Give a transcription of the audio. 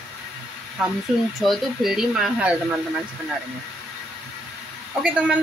Hamsunjo itu beli mahal teman-teman sebenarnya. Oke teman.